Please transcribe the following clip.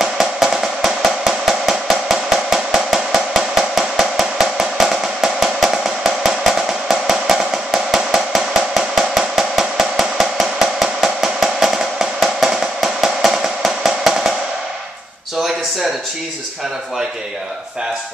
So like I said, a cheese is kind of like a fast